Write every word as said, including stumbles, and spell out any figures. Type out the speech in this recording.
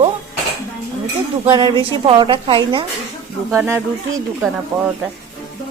আমি তো দুখানার বেশি পরোটা খাই না, দুখানা রুটি দুখানা পরোটা।